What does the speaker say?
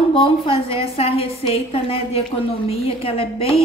Bom fazer essa receita, né, de economia, que ela é bem